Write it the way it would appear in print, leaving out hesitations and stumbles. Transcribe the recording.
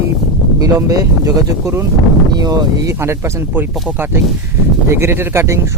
বিলম্বে যোগাযোগ করুন। আপনিও এই 100% পরিপক্ক কাটিং, এগ্রেটের কাটিং।